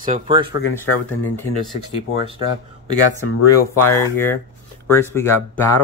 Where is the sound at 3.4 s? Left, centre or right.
Centre.